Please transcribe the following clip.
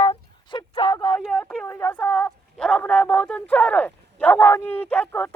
십자가에 피 흘려서 여러분의 모든 죄를 영원히 깨끗.